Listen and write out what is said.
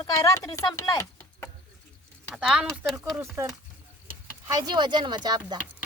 काय रात्री संपलाय, आता आणूस तर करूस तर हाय जीवा जन्माच्या आपदा.